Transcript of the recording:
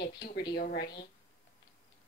Puberty already.